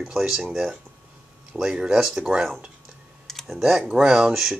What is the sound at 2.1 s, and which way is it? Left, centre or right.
Speech, right.